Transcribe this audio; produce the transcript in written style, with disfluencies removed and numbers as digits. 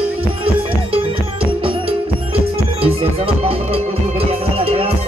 พิเศษสำหรับกองประกวดครูเรียนแล้วกันนะครับ